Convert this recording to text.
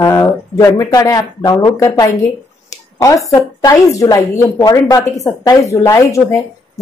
जो admit card है आप डाउनलोड कर पाएंगे। और 27 जुलाई, ये इंपॉर्टेंट बात है कि 27 जुलाई जो है।